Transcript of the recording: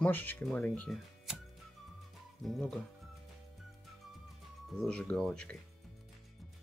Машечки маленькие. Немного зажигалочкой.